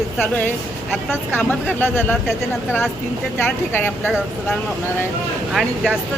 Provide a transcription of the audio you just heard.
चालू आहे. आत्ताच कामतघरला झाला, त्याच्यानंतर आज 3 ते 4 ठिकाणी आपल्या रक्तदान होणार आहे आणि जास्त.